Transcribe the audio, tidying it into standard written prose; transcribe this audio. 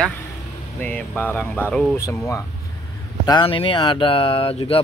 Ya, ini barang baru semua. Dan ini ada juga.